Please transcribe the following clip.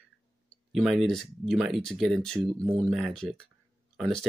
You might need to get into moon magic. Understand?